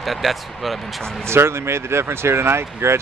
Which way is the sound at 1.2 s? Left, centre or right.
Right.